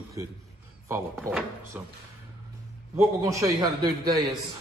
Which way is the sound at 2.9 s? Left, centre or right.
Centre.